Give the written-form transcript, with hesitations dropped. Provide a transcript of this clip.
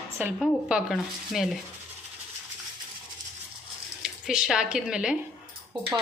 ಸ್ವಲ್ಪ ಉಪ್ಪು ಹಾಕೋಣ ಮೇಲೆ. ಫಿಶ್ ಹಾಕಿದ ಮೇಲೆ ಉಪ್ಪು.